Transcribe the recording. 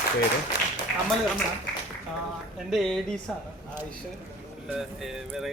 പേര്? അമൽ ഇർഫാൻ. എന്റെ ADs ആണ് ആയിഷ്. വേറെ.